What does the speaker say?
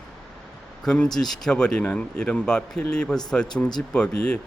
금지시켜버리는 이른바 필리버스터 중지법이